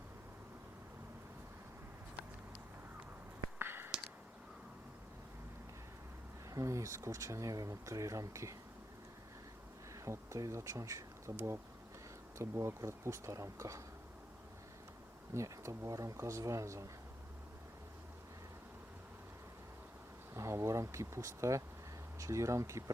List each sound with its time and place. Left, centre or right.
3.6 s a sound: right
6.5 s speech: right
9.9 s speech: right
12.4 s speech: right
15.3 s speech: right
20.3 s speech: right